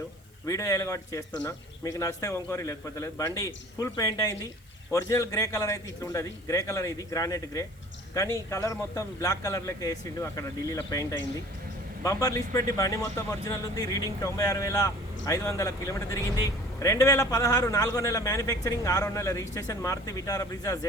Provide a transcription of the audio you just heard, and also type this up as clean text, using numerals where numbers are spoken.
Video వేయాలి కాబట్టి చేస్తున్నా. మీకు నచ్చితే కొనుక్కోరి, లేకపోతే లేదు. బండి ఫుల్ పెయింట్ అయింది. Original grey colour అయితే ఇట్లా ఉండదు. గ్రే కలర్ ఇది, గ్రానైట్ గ్రే. కానీ కలర్ మొత్తం బ్లాక్ కలర్ లెక్క వేసిండు. అక్కడ ఢిల్లీలో పెయింట్ అయింది. బంపర్ లిస్ట్ పెట్టి బండి మొత్తం ఒరిజినల్ ఉంది. రీడింగ్ 96,500 కిలోమీటర్ తిరిగింది. 2016 నాలుగో నెల మ్యానుఫ్యాక్చరింగ్, ఆరో నెల రిజిస్ట్రేషన్, మారుతి విటారా బ్రిజా.